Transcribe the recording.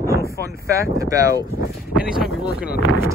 Little fun fact about anytime you're working on a roof.